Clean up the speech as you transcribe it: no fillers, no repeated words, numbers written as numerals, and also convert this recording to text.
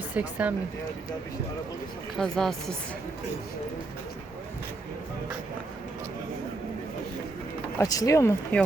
80 bin. Kazasız. Açılıyor mu? Yok.